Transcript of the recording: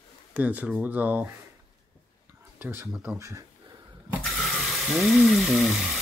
电磁炉灶，这个什么东西？